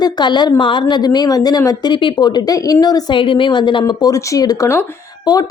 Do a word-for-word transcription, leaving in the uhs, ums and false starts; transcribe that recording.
Colour மாறினதுமே வந்து நம்ம திருப்பி போட்டுட்டு இன்னொரு சைடுமே வந்து நம்ம பொரிச்சு எடுக்கணும். போட்டு.